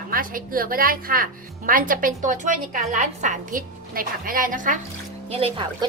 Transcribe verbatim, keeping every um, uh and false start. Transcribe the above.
ามารถใช้เกลือก็ได้ค่ะ มันจะเป็นตัวช่วยในการล้างสารพิษในผักให้ได้นะคะ นี่เลยค่ะก็